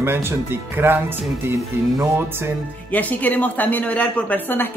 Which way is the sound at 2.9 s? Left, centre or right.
Left.